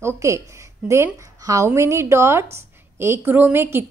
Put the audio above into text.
Okay, then how many dots? एक रो में।